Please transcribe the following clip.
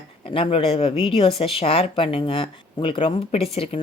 நம்மளோட வீடியோஸை ஷேர் பண்ணுங்கள். உங்களுக்கு ரொம்ப பிடிச்சிருக்குன்னா.